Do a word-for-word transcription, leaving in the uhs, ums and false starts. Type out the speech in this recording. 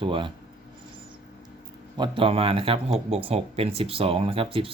ตัว งวดต่อมานะครับหกบวกหกเป็น สิบสอง นะครับ